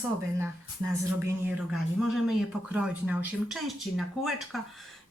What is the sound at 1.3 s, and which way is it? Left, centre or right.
Speech, centre.